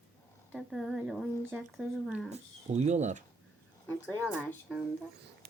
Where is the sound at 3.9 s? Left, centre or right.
Centre.